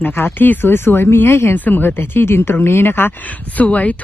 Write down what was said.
นะคะ ที่สวยๆมีให้เห็นเสมอแต่ที่ดินตรงนี้นะคะ สวย